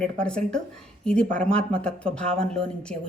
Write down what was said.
100% ఇది పరమాత్మ తత్వ భావంలో నుంచే.